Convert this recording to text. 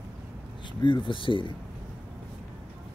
It's a beautiful city.